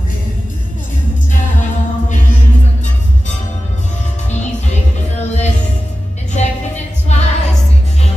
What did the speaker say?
He's making a list and checking it twice.